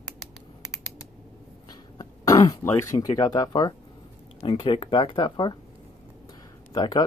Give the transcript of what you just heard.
Legs can kick out that far and kick back that far. That cut.